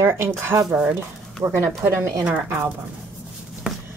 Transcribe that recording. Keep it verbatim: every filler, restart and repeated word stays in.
And covered, we're gonna put them in our album.